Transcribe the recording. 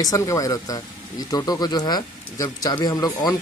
का वायर होता है। ये टोटो को जो है जब चाबी हम लोग ऑन।